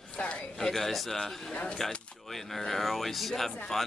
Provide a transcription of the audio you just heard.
Guys enjoy and are always having fun.